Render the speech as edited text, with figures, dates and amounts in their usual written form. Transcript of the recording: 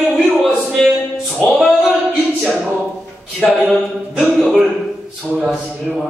위로하심의 소망을 잊지 않고 기다리는 능력을 소유하시기를 원합니다.